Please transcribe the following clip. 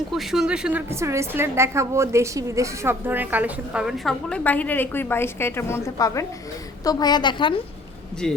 খুব সুন্দর সুন্দর কিছু ব্রেসলেট দেখাবো, দেশি বিদেশি সব ধরনের কালেকশন পাবেন, সবগুলোই বাহিরের 21-22 ক্যারেটের মধ্যে পাবেন। তো ভাইয়া দেখান। জি।